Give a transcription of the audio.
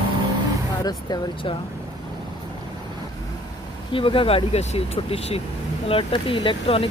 रस्त्यावरच्या. ही बघा गाडी कशी आहे, छोटीशी. मला वाटतं ती इलेक्ट्रॉनिक.